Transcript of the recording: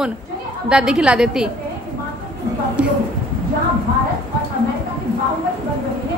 दादी खिला देती।